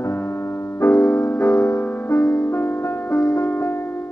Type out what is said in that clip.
(no speech)